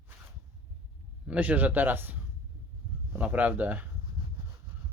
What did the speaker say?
Myślę, że teraz to naprawdę.